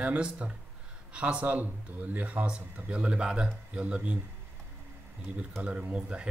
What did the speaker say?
يا مستر حصل؟ تقول لي حصل. طب يلا اللي بعدها، يلا بينا نجيب ال color الموف ده.